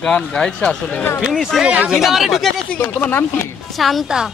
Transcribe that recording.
গান গাইছে আসলে। ফিনিশিং। তোমার নাম কি? শান্তা।